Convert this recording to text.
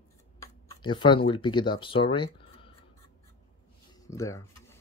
A friend will pick it up, sorry. There.